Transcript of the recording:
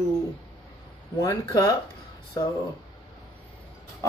1 cup. So.